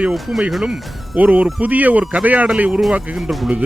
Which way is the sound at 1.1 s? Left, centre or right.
Right.